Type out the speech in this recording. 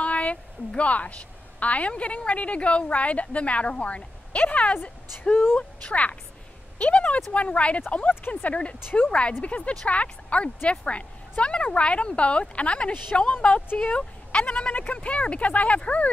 My gosh, I am getting ready to go ride the Matterhorn. It has two tracks. Even though it's one ride, it's almost considered two rides because the tracks are different. So I'm gonna ride them both and I'm gonna show them both to you, and then I'm gonna compare because I have heard